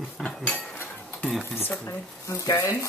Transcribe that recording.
So funny. Good.